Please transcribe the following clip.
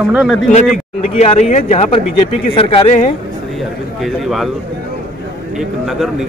यमुना नदी में गंदगी आ रही है जहां पर बीजेपी की सरकारें हैं। श्री अरविंद केजरीवाल एक नगर निगम।